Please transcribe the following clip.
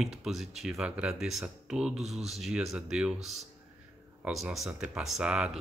Muito positiva. Agradeça todos os dias a Deus, aos nossos antepassados.